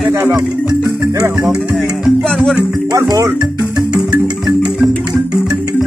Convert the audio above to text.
Dialogue. One for all.